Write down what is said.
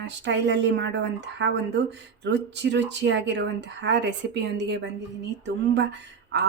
ಸ್ಟೈಲಲ್ಲಿ ಮಾಡುವಂತಹ ಒಂದು ರುಚಿ ರುಚಿಯಾಗಿರುವಂತಹ ರೆಸಿಪಿಯೊಂದಿಗೆ ಬಂದಿದ್ದೀನಿ. ತುಂಬ.